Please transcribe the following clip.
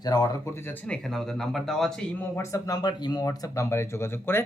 যারা অর্ডার করতে চাচ্ছেন, এখানে আমাদের নাম্বার দেওয়া আছে, imo WhatsApp number, imo WhatsApp নাম্বারে যোগাযোগ করে।